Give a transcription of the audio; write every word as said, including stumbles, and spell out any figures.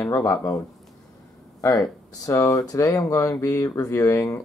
Robot mode. Alright, so today I'm going to be reviewing